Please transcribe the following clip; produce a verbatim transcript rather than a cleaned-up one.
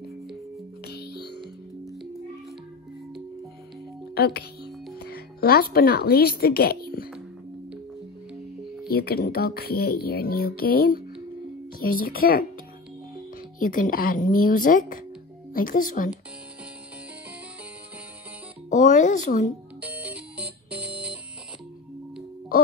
Okay. Okay. Last but not least, the game. You can go create your new game. Here's your character. You can add music, like this one, or this one.